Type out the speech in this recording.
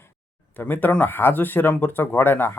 तर मित्रांनो, हा जो श्रीरामपूरचा घोडा आहे ना.